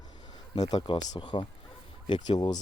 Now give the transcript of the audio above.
Не така суха, як ті лози.